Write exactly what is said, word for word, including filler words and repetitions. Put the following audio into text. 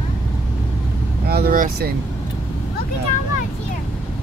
Now the rest ain't. Look at how much here.